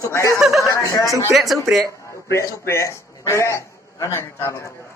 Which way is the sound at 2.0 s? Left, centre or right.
Left.